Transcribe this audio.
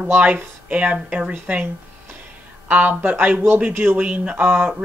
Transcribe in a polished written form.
Life and everything. But I will be doing